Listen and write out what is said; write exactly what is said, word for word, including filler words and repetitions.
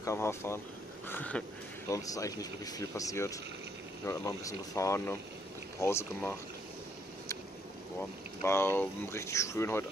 Kilometer pro Stunde fahren. Sonst ist eigentlich nicht wirklich viel passiert. Ich bin halt einfach ein bisschen gefahren, ne? Ein bisschen Pause gemacht. Boah, war richtig schön heute.